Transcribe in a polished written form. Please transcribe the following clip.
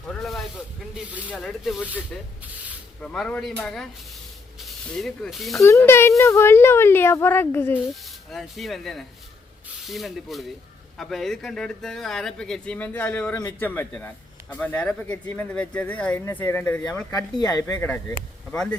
ஓரளவாக இப்போ கிண்டி பிடிஞ்சால் எடுத்து விட்டுட்டு இப்போ மறுபடியுமாக இருக்கிற சீமெந்து கிண்ட என்ன வெள்ளை வெள்ளையா பறக்குது. அதான் சீமெந்து என்ன சீமெந்து பொழுது. அப்போ எதுக்கண்டு எடுத்தது அரை பேக்கெட் சீமெந்து, அதில் ஒரு மிச்சம் வச்சேன் நான். அப்போ அந்த அரை பேக்கெட் சீமெந்து வச்சது அது என்ன செய்யறேன்னு தெரியாமல் கட்டியாகி போய் கிடக்கு. அப்போ அந்த